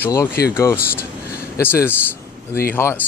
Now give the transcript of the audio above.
Jolokia Ghost. This is the hot